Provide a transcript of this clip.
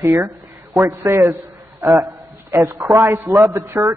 Here, where it says, as Christ loved the church.